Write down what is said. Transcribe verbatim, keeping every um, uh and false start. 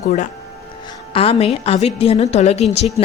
కూడా. ఆమె అవిద్యను తొలగించి.